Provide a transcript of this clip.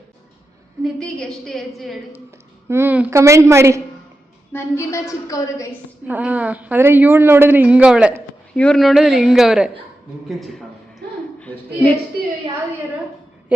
ನಿತಿಗೆ ಎಷ್ಟು ಏಜ್ ಹೇಳಿ. ಕಮೆಂಟ್ ಮಾಡಿ. ನನ್ಗಿನ್ನ ಚಿಕ್ಕವರು ಗೈಸ್. ಹಾಂ, ಆದರೆ ಇವಳು ನೋಡಿದ್ರೆ ಹಿಂಗವಳೆ, ಇವ್ರು ನೋಡಿದ್ರೆ ಹಿಂಗವ್ರೆ. ನಿಮ್ಗಿಂತ ಚಿಕ್ಕ ಎಷ್ಟು? ಎಷ್ಟು, ಯಾವ ಇಯರ್?